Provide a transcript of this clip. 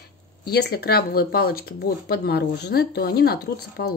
Если крабовые палочки будут подморожены, то они натрутся получше.